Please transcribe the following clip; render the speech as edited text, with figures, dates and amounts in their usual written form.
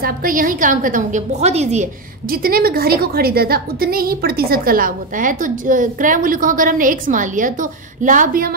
आपका यही काम खत्म हो गया। बहुत इजी है, जितने में घड़ी को खरीदा था उतने ही प्रतिशत का लाभ होता है। तो क्रय मूल्य को अगर हमने x मान लिया तो लाभ भी।